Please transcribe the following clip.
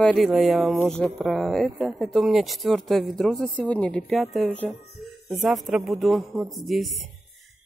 Говорила я вам уже про это. Это у меня четвертое ведро за сегодня или пятое уже. Завтра буду вот здесь.